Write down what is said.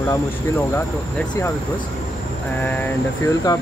थोड़ा मुश्किल होगा, तो let's see how it goes. And fuel का।